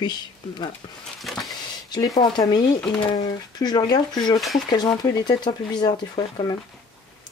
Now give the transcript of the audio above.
Voilà. Je l'ai pas entamé et plus je le regarde, plus je trouve qu'elles ont un peu des têtes un peu bizarres des fois quand même.